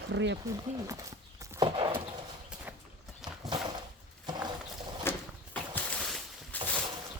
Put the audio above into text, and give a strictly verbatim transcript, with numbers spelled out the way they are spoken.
เคลียร์พื้นที่